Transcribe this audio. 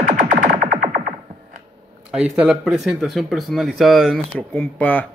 Ahí está la presentación personalizada de nuestro compa.